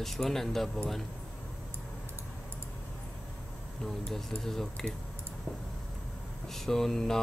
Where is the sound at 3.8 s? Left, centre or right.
Centre.